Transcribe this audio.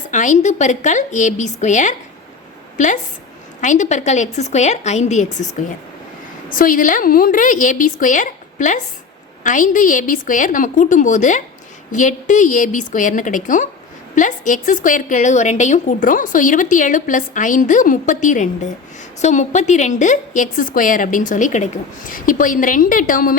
5 பெருக்கல் AB square plus 5 பெருக்கல் X square 5 X square. So இதில் 3 AB square plus 5 AB square நம்ம கூட்டும்போது 8 ஏபி ஸ்கொயர்னு கிடைக்கும். ப்ளஸ் எக்ஸ் ஸ்கொயருக்கு ரெண்டையும் கூட்டுறோம். So 27 plus 5 32. So 32 X square அப்படின்னு சொல்லி கிடைக்கும். இப்போ இந்த ரெண்டு டேர்முமே.